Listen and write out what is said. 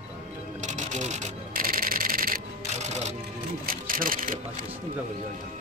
무거운 생각하고 새롭게 다시 성장을 이야기하는.